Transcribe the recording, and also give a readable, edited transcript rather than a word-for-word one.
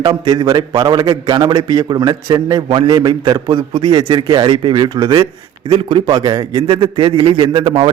2ஆம் தேதி வரை பரவலாக கனமழை பெய்யக்கூடும் என சென்னை வானிலை மையம் தற்போது புதிய எச்சரிக்கை அறிவிப்பை வெளியிட்டுள்ளது. இதில் குறிப்பாக எந்தெந்த தேதிகளில் எந்தெந்த மாவட்ட